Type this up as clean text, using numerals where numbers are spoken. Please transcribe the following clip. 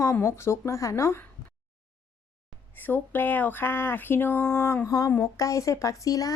ห่อหมกสุกเนาะค่ะเนาะ สุกแล้วค่ะ พี่น้องห่อหมกไก่ใส่ผักชีลา